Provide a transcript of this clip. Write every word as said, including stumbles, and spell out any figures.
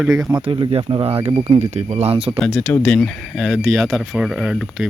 একমাত্র হইল গিয়ে আপনারা আগে বুকিং দিতে হইব, লাঞ্চ যেটাও দিন দিয়া তারপর ঢুকতে হইব।